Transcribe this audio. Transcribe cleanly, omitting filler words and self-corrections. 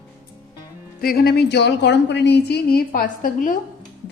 তো এখানে আমি জল গরম করে নিয়েছি, নিয়ে পাস্তাগুলো।